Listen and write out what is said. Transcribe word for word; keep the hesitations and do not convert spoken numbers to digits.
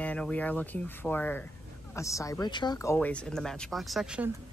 And we are looking for a Cybertruck, always in the Matchbox section.